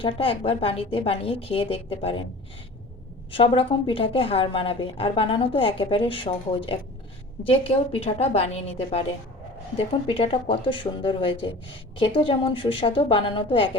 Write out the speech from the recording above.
পিঠাটা একবার বাড়িতে বানিয়ে খেয়ে দেখতে পারেন, সব রকম পিঠাকে হার মানাবে। আর বানানো তো একেবারে সহজ, যে কেউ পিঠাটা বানিয়ে নিতে পারে। দেখুন পিঠাটা কত সুন্দর হয়েছে, খেতেও যেমন সুস্বাদু, বানানো তো একেবারে।